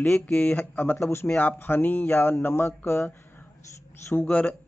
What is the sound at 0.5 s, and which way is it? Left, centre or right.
Speech, left.